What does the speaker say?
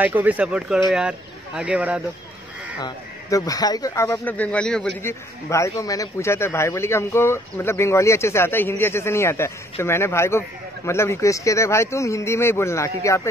भाई को भी सपोर्ट करो यार, आगे बढ़ा दो। हाँ तो भाई को आप अपने बंगाली में बोलिए कि भाई को मैंने पूछा था, भाई बोले कि हमको मतलब बंगाली अच्छे से आता है, हिंदी अच्छे से नहीं आता है। तो मैंने भाई को मतलब रिक्वेस्ट किया था भाई तुम हिंदी में ही बोलना, क्योंकि आपका।